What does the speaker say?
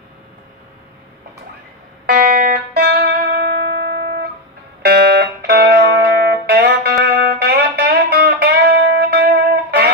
(no speech)